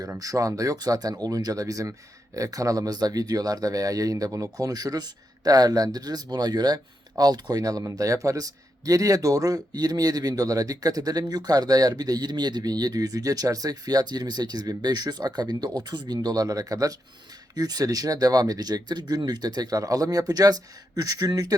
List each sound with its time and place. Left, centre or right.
0.2 s a man's voice: right